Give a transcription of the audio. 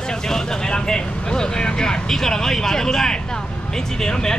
两个人客，一个人而已嘛，对不对？你一个拢袂。